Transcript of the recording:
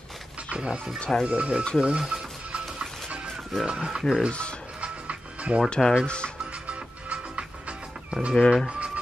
Should have some tags right here too. Yeah, here is more tags right here.